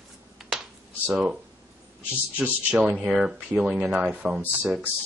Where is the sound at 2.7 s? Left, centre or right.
Centre.